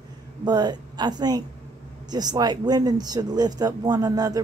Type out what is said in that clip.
But I think just like women should lift up one another,